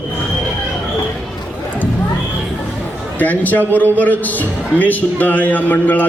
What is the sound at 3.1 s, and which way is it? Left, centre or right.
A man's voice, left.